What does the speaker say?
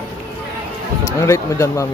Ang rate mo dyan, mami?